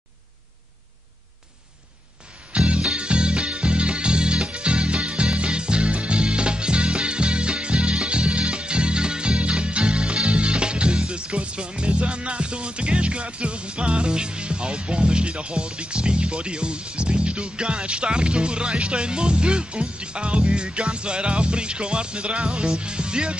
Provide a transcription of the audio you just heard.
Jetzt ist es kurz vor Mitternacht und du gehst grad durch den Park. Auf einmal steht ein horriges Viech vor dir und das findest du gar nicht stark. Du reißt deinen Mund und die Augen ganz weit auf, bringst kein Wort nicht raus. Dir